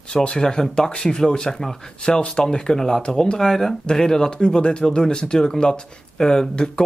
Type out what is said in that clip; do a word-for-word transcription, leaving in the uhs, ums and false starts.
Zoals gezegd, hun taxivloot zeg maar zelfstandig kunnen laten rondrijden. De reden dat Uber dit wil doen is natuurlijk omdat uh, de